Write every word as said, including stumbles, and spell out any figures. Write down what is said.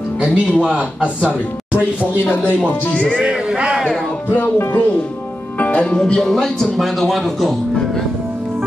Aniwa Asare. Pray for in the name of Jesus that our prayer will grow and will be enlightened by the word of God.